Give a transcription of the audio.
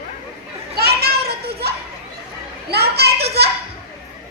काय नाव रे तुझं? नाव काय तुझं?